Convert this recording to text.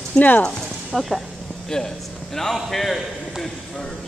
No. Okay. Yeah. And I don't care if you finish first.